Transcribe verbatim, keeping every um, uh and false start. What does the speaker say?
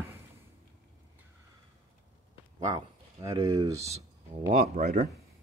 Wow, that is a lot brighter.